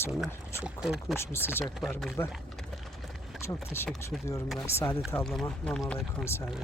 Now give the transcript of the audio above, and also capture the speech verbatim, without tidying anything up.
Sonra çok korkunç bir sıcak var burada. Çok teşekkür ediyorum ben Saadet ablama mama ve konserve.